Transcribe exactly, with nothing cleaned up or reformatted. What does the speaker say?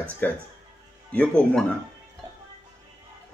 Katikati yo mpo omona.